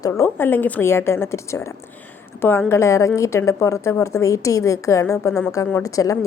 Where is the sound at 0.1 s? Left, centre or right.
Centre.